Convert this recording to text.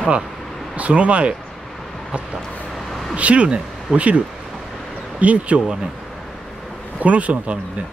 あ、その前あった。昼ね、お昼、院長はね、この人のためにね。